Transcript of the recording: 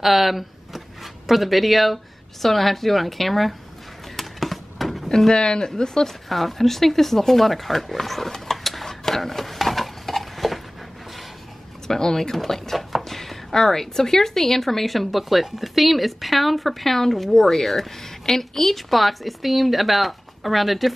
for the video, just so I don't have to do it on camera. And then this lifts out. I just think this is a whole lot of cardboard for, I don't know. It's my only complaint. All right, so here's the information booklet. The theme is Pound for Pound Warrior, and each box is themed around a different